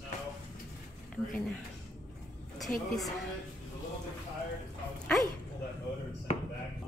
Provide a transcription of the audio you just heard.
I'm gonna take this. Ay!